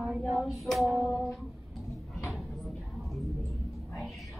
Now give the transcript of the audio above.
要说。